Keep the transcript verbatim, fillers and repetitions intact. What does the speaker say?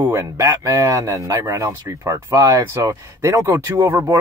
and Batman and Nightmare on Elm Street Part five. So they don't go too overboard.